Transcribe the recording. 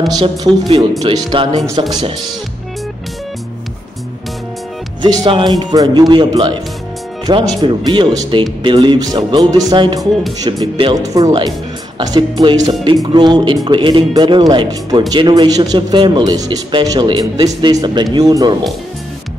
Concept fulfilled to a stunning success. Designed for a new way of life, Transfer Real Estate believes a well-designed home should be built for life, as it plays a big role in creating better lives for generations of families, especially in these days of the new normal.